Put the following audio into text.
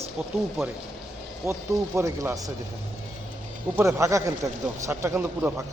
কত উপরে, কত উপরে গ্লাস, দেখেন উপরে ফাঁকা কিন্তু একদম, ছাদটা কিন্তু পুরো ফাঁকা।